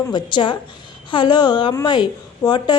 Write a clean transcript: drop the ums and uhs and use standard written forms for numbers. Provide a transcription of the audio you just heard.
వచ్చా? హలో అమ్మాయి, what.